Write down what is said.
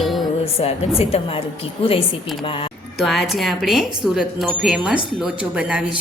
સ્વાગત છે તમારું કીકુ રેસીપીમાં. તો આજે આપણે સુરતનો ફેમસ લોચો બનાવીશું.